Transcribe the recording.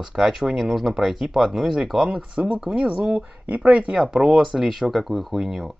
Скачивание нужно пройти по одной из рекламных ссылок внизу и пройти опрос или еще какую хуйню.